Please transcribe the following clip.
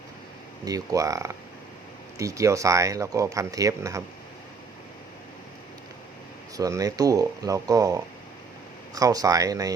ดีกว่า ตีเกลียวสายแล้วก็พันเทปนะครับ ส่วนในตู้เราก็ เข้าสายใน